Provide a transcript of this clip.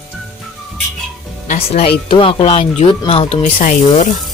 Nah, setelah itu aku lanjut mau tumis sayur.